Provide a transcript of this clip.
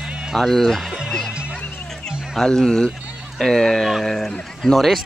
Al noreste.